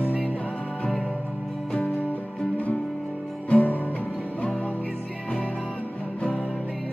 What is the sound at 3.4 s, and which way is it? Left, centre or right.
Music, left.